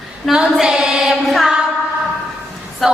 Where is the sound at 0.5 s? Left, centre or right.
Centre.